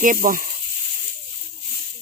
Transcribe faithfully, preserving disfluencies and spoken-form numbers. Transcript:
ก็บบ่